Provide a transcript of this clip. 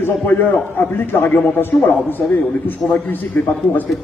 Les employeurs appliquent la réglementation. Alors vous savez, on est tous convaincus ici que les patrons respectent.